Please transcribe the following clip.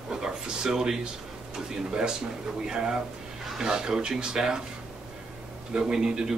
With our facilities, with the investment that we have in our coaching staff, that we need to do.